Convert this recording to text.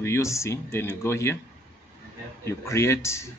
Then you go here, you create.